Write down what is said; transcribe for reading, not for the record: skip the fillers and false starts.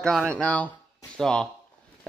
On it now. So.